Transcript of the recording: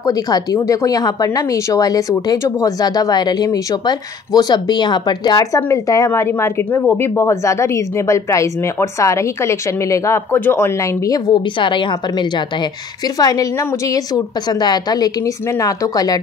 आपको दिखाती हूँ। देखो यहाँ पर ना मीशो वाले सूट है जो बहुत ज़्यादा वायरल है मीशो पर, वो सब भी यहाँ पर यार सब मिलता है हमारी मार्केट में, वो भी बहुत ज़्यादा रीजनेबल प्राइस में, और सारा ही कलेक्शन मिलेगा आपको, जो ऑनलाइन भी है वो भी सारा यहाँ पर मिल जाता है। फिर फाइनली ना मुझे ये सूट पसंद आया था, लेकिन इसमें ना तो कलर।